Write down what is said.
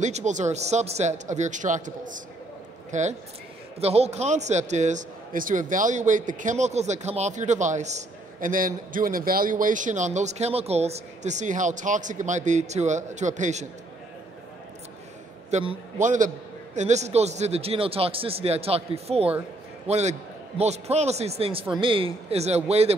Leachables are a subset of your extractables, okay? But the whole concept is to evaluate the chemicals that come off your device and then do an evaluation on those chemicals to see how toxic it might be to a patient. And this goes to the genotoxicity I talked before, one of the most promising things for me is a way that